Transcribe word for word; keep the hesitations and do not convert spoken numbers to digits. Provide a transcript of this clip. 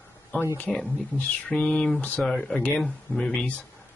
Oh, you can. You can stream. So again, movies.